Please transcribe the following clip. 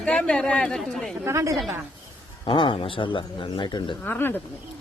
ആ മാഷാ അല്ലാ, നന്നായിട്ടുണ്ട്. ആറെണ്ണുണ്ട്.